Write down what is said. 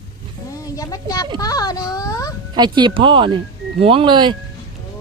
เอออย่ามาจับพ่อหนู ใครจีบพ่อเนี่ยหวงเลย